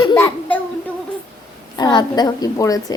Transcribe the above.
আর হাতে দেখো কি পড়েছে।